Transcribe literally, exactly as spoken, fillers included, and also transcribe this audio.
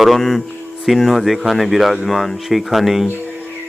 চরণ চিহ্ন যেখানে বিরাজমান সেইখানেই।